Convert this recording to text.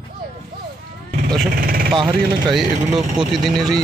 দর্শক, পাহাড়ি এলাকায় এগুলো প্রতিদিনেরই।